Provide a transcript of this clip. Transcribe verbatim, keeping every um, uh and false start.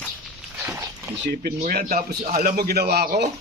Isipin mo yan, tapos alam mo ginawa ko?